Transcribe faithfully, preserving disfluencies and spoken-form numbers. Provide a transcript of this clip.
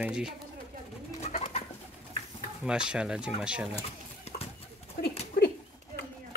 जी माशाल्लाह जी माशाल्लाह।